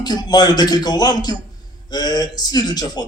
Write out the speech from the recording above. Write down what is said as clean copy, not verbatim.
Маю декілька уламків. Слідуюча фото.